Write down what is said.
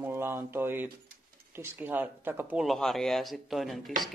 Mulla on toi pulloharja ja sitten toinen tiski.